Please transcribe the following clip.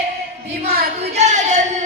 भीमा तुझ्या.